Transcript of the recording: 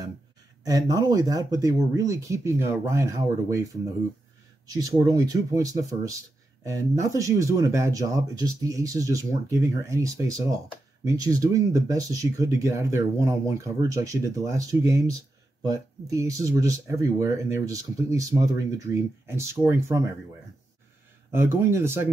And not only that, but they were really keeping Rhyne Howard away from the hoop. She scored only 2 points in the first, and not that she was doing a bad job, it just the Aces just weren't giving her any space at all. I mean, she's doing the best that she could to get out of their one-on-one coverage like she did the last two games, but the Aces were just everywhere, and they were just completely smothering the Dream and scoring from everywhere. Going into the second